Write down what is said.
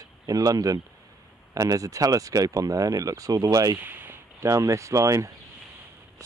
in London, and there's a telescope on there and it looks all the way down this line.